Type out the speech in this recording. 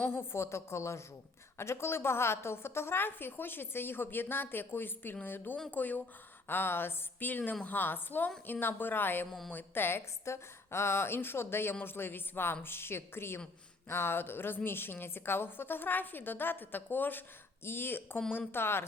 Фотоколажу. Адже коли багато фотографій, хочеться їх об'єднати якоюсь спільною думкою, спільним гаслом, і набираємо ми текст. InShot дає можливість вам ще, крім розміщення цікавих фотографій, додати також і коментар.